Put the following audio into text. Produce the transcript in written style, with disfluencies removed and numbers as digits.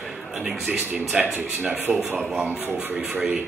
And existing tactics, you know, 4-5-1, 4-3-3.